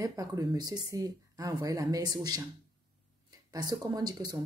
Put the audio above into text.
Pas que le monsieur-ci a envoyé la messe au champ. Parce que comme on dit que son